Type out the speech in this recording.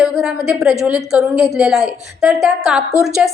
देवघरामध्ये प्रज्वलित करून घेतलेला आहे. तर त्या कापूरच्या.